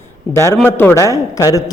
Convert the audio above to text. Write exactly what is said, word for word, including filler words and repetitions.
தர்மத்தோட கருத்து.